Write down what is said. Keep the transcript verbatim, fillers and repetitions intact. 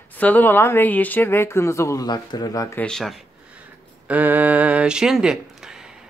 Sarı olan ve yeşil ve kırmızı bulunmaktadır arkadaşlar. Ee, şimdi.